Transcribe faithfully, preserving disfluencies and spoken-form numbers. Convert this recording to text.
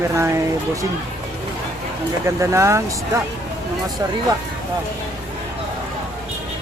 Na Bossing. Ang gaganda ng isda, mga sariwa. Ah.